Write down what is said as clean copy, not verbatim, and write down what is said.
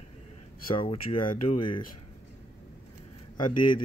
So what you gotta do is, I did